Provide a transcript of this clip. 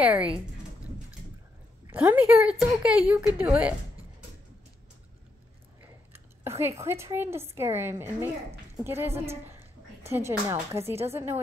Scary. Come here, it's okay, you can do it. Okay, quit trying to scare him and get his attention now, because he doesn't know.